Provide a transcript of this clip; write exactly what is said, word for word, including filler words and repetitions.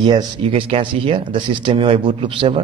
Yes, you guys can see here the System U I boot loop saver.